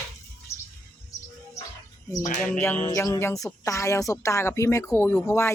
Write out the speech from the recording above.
นี่ยังสบตา ยังสบตากับพี่แมคโครอยู่ เพราะว่า